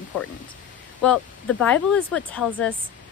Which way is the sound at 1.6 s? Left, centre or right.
Centre.